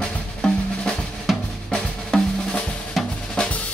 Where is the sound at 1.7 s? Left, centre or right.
Centre.